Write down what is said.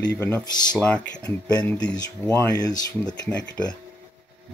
Leave enough slack and bend these wires from the connector.